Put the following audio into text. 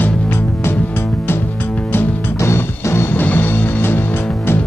(no speech)